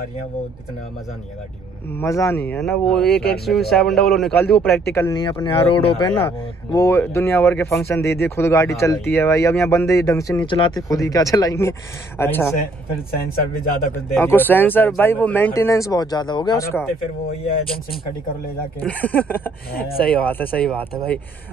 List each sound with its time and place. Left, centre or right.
1.9 s speech: centre
3.1 s speech: left
3.4 s a man's voice: centre
14.1 s speech: centre
18.8 s a man's voice: centre